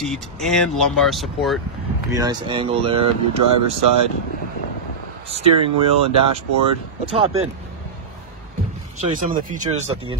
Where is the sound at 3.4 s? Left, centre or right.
Right.